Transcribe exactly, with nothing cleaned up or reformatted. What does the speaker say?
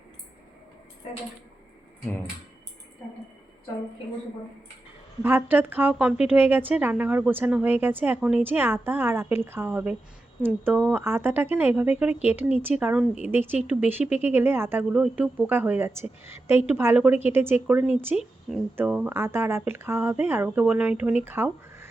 হুম। চলো খেয়ে বসে পড়ো। ভাত টাত খাওয়া কমপ্লিট হয়ে গেছে, রান্নাঘর গোছানো হয়ে গেছে। এখন এই যে আতা আর আপেল খাওয়া হবে। তো আতাটাকে না এভাবে করে কেটে নিচ্ছি, কারণ দেখছি একটু বেশি পেকে গেলে আতাগুলো একটু পোকা হয়ে যাচ্ছে, তাই একটু ভালো করে কেটে চেক করে নিচ্ছি। তো আতা আর আপেল খাওয়া হবে। আর ওকে বললাম একটুখানি খাও।